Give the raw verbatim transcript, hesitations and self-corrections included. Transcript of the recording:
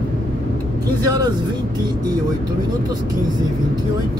quinze horas vinte e oito minutos, quinze e vinte e oito.